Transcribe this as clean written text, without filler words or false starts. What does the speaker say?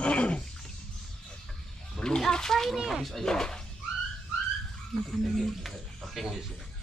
Belum. Apa ini? Habis air. Makanan. Pakai.